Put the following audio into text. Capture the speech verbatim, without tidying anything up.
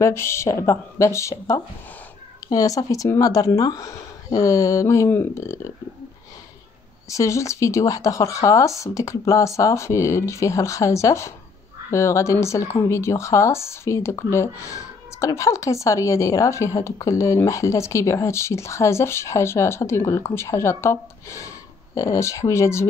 باب الشعبة، باب الشعبة. آه، صافي تما درنا. المهم آه، سجلت فيديو واحد آخر خاص بديك البلاصة في اللي فيها الخزف. آه، غادي ننزل لكم فيديو خاص فيه دوك تقريبا بحال القيصريه دايرة فيها دوك المحلات كيبيعوا هادشي د الخزف، شي حاجة اش غادي نقول لكم، شي حاجة top، آه، شي حويجات زوينة.